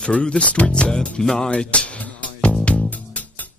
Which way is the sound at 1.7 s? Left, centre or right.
Left.